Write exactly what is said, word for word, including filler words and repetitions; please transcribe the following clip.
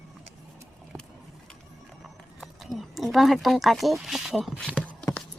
이번 활동까지 이렇게.